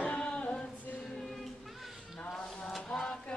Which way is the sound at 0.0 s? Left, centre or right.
Left.